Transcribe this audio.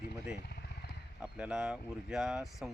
मध्ये आपल्याला ऊर्जा.